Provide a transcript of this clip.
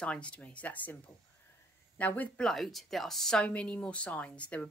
Signs to me. So that's simple. Now with bloat, there are so many more signs. There are